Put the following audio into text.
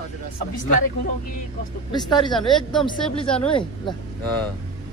बिस्तारै घुमाउँ कि कस्तो? बिस्तारै जानु, एकदम सेफली जानु है ल।